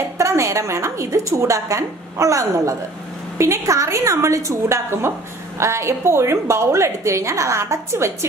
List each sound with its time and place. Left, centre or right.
0.2 s a woman's voice: right